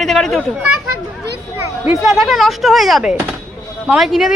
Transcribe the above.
গাড়িতে ওঠো। বিছনা থাকলে নষ্ট হয়ে যাবে। মামাই কিনে।